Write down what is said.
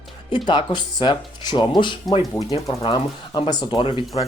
І також це в чому ж майбутнє програм амбасадорів від проекту.